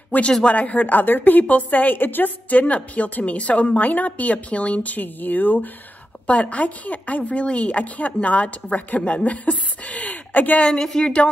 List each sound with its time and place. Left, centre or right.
0.1 s a woman's voice: left
2.6 s a woman's voice: left
6.2 s a woman's voice: left
10.3 s a woman's voice: left
10.6 s speech: centre